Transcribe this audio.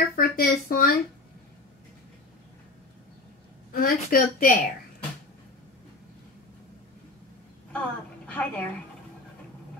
For this one. Let's go there. Hi there.